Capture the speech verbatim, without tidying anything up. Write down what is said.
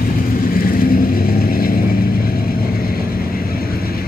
(no speech)